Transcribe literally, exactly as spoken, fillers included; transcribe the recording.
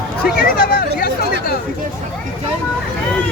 শিখে নিতে হবে, রিহার্সাল দিতে হবে। শাস্তি চাই।